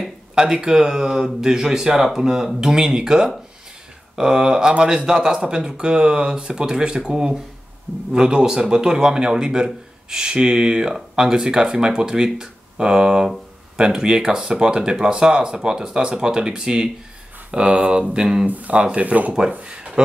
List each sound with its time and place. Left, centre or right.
0.3 s speech: centre; by 19.3 s right